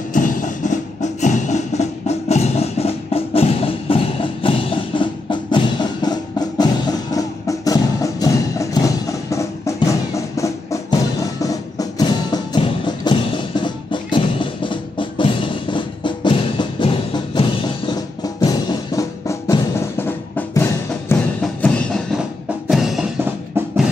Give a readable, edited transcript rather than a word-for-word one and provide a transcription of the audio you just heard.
(no speech)